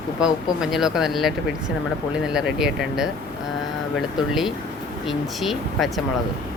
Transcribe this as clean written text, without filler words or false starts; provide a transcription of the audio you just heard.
ഉപ്പും മഞ്ഞളൊക്കെ നല്ലതായിട്ട് പിടിച്ച് നമ്മുടെ പുളി നല്ല റെഡി ആയിട്ടുണ്ട്. വെളുത്തുള്ളി, ഇഞ്ചി, പച്ചമുളക്.